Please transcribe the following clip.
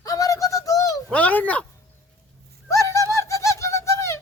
আমার কত দূর। কথা কইন না। বাড়িটা মারতে দেখলে না তুমি?